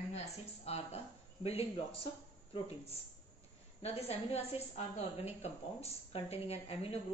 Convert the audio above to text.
Amino acids are the building blocks of proteins. Now these amino acids are the organic compounds containing an amino group.